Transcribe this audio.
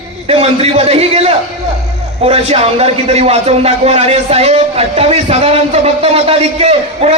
ते मंत्रीपदही गेलं. पोराची आमदारकी तरी वाचवून दाखवा. अरे साहेब, 28 हजारांचं फक्त मताधिक्य. पोरा.